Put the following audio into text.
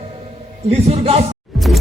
লিচুর গাছ।